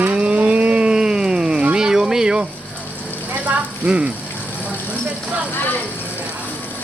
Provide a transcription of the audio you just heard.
มีอยู่มีอยู่ แม่นบ่ อืม เป็นช่วง